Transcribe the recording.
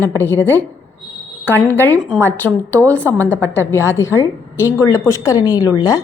எனப்படுகிறது. கண்கள் மற்றும் தோல் சம்பந்தப்பட்ட வியாதிகள் இங்குள்ள புஷ்கரணியில் உள்ள.